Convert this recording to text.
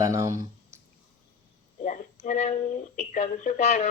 വർത്താനം? വർത്താനം ഇക്കാക്ക് സുഖാണോ?